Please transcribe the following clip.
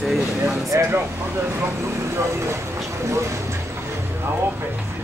Ɛyɛ adwuma no saa.